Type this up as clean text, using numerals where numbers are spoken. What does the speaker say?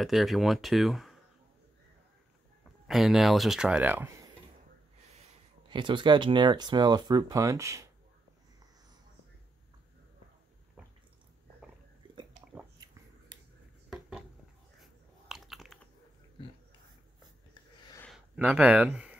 Right there if you want to. And now let's just try it out. Okay, so it's got a generic smell of fruit punch. Not bad.